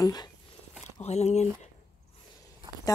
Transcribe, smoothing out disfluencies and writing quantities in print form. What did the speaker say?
Okay lang yan.